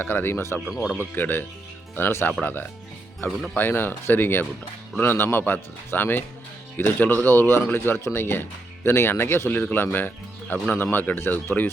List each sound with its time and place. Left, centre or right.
0.0 s a man's voice: left